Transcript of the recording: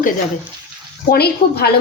যাবে। পনির খুব ভালো।